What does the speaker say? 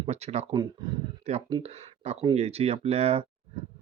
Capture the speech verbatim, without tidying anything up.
मच्छी टाकून ते आपण टाकून घ्यायची आपल्या.